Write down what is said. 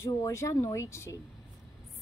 Hoje à noite.